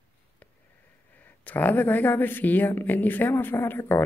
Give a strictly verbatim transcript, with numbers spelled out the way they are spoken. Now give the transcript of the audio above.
tredive går ikke op i fire, men i femogfyrre der går.